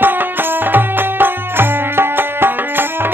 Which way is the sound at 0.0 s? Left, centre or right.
Right.